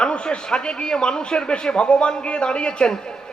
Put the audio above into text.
মানুষের সাজে গিয়ে মানুষের বেশে ভগবান গিয়ে দাঁড়িয়েছেন।